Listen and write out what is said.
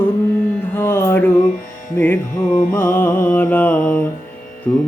সন্ধ্যার মেঘমালা। তুমি।